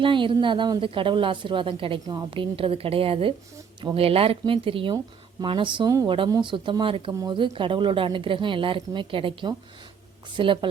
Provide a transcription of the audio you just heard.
இருந்தால் தான் வந்து கடவுள் ஆசீர்வாதம் கிடைக்கும் அப்படின்றது கிடையாது. உங்கள் எல்லாருக்குமே தெரியும், மனசும் உடம்பும் சுத்தமாக இருக்கும் போது கடவுளோட அனுகிரகம் எல்லாருக்குமே கிடைக்கும். சில பல.